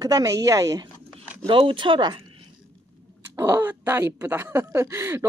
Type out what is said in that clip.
그 다음에 이 아이 러우 철화. 어따 이쁘다.